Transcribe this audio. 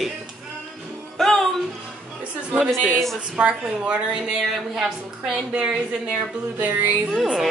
Boom! This is lemonade with sparkling water in there, and we have some cranberries in there, blueberries, and some